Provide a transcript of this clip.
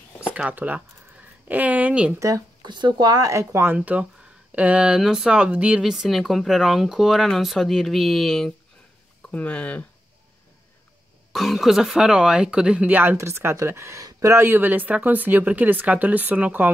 Scatola. E niente, questo qua è quanto. Non so dirvi se ne comprerò ancora, non so dirvi come cosa farò, ecco, di altre scatole. Però io ve le straconsiglio perché le scatole sono comode.